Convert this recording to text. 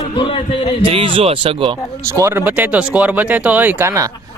ત્રીજો સગો. સ્કોર બતાય તો, સ્કોર બતાય તો. ઓય કાના.